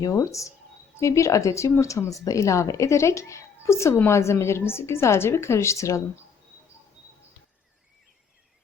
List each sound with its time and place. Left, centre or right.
0.1 s a woman's voice: left